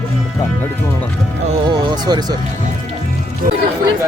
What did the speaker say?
കണ്ണടിച്ചു പോണടാ. Oh, sorry sorry.